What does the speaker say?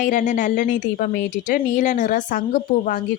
2 நல்லெண்ணெய் தீபம் ஏற்றிட்டு நீல நிற சங்குப்பூ வாங்கி.